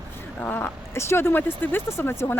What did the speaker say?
Що думаєте ви стосовно цього?